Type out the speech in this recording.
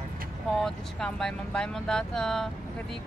Po, diçka mbaj mend, mbaj mend atë, nuk e di.